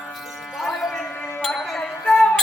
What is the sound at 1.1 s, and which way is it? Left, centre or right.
Music, left.